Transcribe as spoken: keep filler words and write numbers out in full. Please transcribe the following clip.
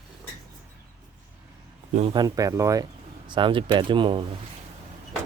หนึ่งพันแปดร้อยสามสิบแปด ชั่วโมงนะครับ